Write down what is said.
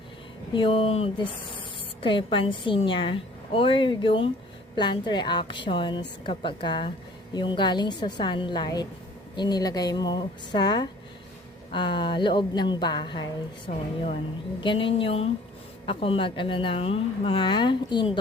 Yung discrepancy niya or yung plant reactions kapag yung galing sa sunlight, inilagay mo sa loob ng bahay. So, yun. Ganun yung ako mag ano ng mga indoor.